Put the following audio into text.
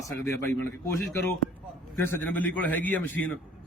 سکدے آ بائی بن کے۔ کوشش کرو، فیر سجن بیلی کول ہیگی آ مشین۔